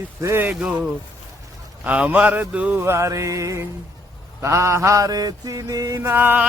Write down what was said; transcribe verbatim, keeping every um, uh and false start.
সে গো আমার দুয়ারে, তাহারে চিনি না।